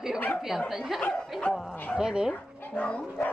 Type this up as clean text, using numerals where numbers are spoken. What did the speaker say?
Yo confianza ya. Ustedes. No.